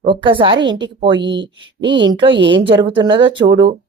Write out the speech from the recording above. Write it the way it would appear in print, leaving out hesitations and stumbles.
ఒక్కసారి ఇంటికి పోయి నీ ఇంట్లో ఏం జరుగుతున్నదో చూడు.